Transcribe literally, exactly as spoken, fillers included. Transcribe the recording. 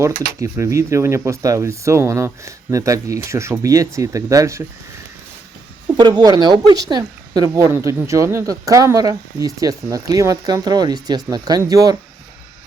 Форточки, провітрювання поставить, все воно не так, якщо що б'ється і так далі. Ну, приборне обичне, приборне тут нічого не то. Камера, естественно, клімат-контроль, естественно, кондер.